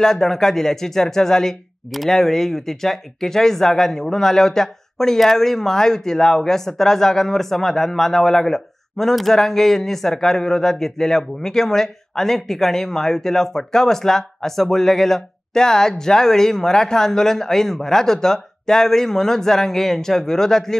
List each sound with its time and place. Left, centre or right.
0.0 s speech: centre